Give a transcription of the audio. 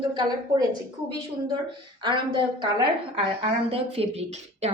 Colour পরেছি, খুবই সুন্দর আরামদায়ক কালার আর আরামদায়ক ফেব্রিক।